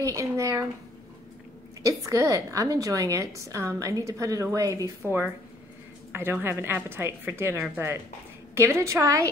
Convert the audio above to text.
In there. It's good. I'm enjoying it. I need to put it away before I don't have an appetite for dinner, but give it a try.